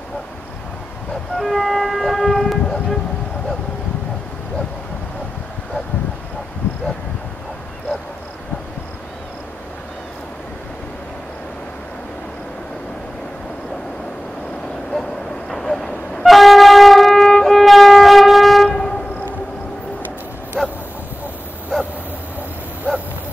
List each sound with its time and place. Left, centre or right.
1.4 s vehicle: centre
15.5 s wind instrument: centre
18.8 s train: centre
20.6 s bow-wow: centre